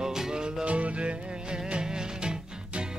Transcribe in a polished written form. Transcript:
Overloading.